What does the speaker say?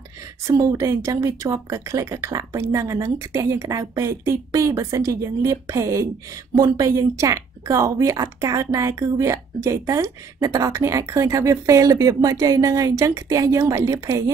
Smooth ទេអញ្ចឹងវាជាប់កក្លិកកក្លាក់ពេញហ្នឹងអាហ្នឹងខ្ទះយើងក្តៅពេក។ទី2បើសិនជាយើងលាបប្រេងមុនពេលយើងចាក់ក៏វាអត់កើតដែរគឺវានិយាយទៅអ្នកទាំងអស់គ្នាអាចឃើញថាវា fail របៀបម៉េចអីហ្នឹងហើយអញ្ចឹងខ្ទះយើងបាច់លាបប្រេង។